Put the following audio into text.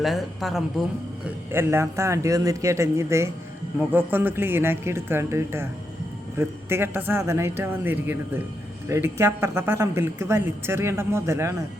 പറമ്പും എല്ലാം താണ്ടി വന്നിരിക്കട്ടെ. ഇനി ഇതേ മുഖമൊക്കെ ഒന്ന് ക്ലീനാക്കി എടുക്കാണ്ട് കേട്ടാ. വൃത്തികെട്ട സാധനമായിട്ടാണ് വന്നിരിക്കണത്. റെഡിക്ക് അപ്പുറത്തെ പറമ്പിലേക്ക് വലിച്ചെറിയേണ്ട മുതലാണ്.